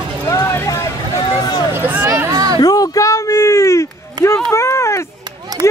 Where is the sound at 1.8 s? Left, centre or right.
Right.